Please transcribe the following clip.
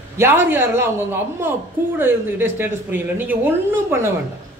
யார் யாரெல்லாம் அவங்கவுங்க அம்மா கூட இருந்துக்கிட்டே ஸ்டேட்டஸ் போடுறீங்களோ, நீங்கள் ஒன்றும் பண்ண வேண்டாம்.